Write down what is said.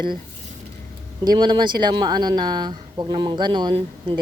Hindi mo naman sila maano na wag naman ganon. Hindi.